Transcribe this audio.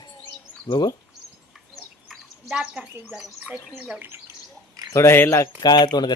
बघू. दात घासेल जरा, त्याच्याने जाऊ. थोडं हे ला काय तोंड.